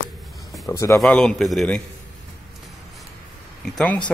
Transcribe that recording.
Pra você dar valor no pedreiro, hein? Então, se